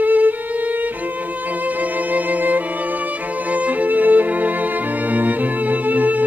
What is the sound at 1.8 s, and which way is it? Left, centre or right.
Music, right.